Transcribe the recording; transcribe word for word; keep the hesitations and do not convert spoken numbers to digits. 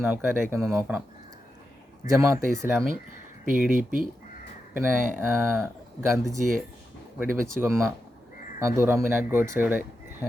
ആൾക്കാരെയൊക്കെ ഒന്ന് നോക്കണം. Jamaat-e Islami, P D P, പിന്നെ ഗാന്ധിജിയെ വെടിവെച്ച് കൊന്ന നാഥുറാം വിനായക് ഗോഡ്സെയുടെ.